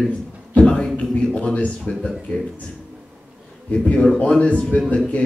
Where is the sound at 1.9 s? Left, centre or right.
Centre.